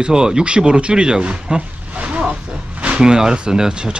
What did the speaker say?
그래서 65로 줄이자고. 어? 상관없어요. 그러면 알았어. 내가.